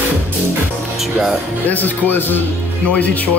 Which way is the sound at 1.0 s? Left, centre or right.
Centre.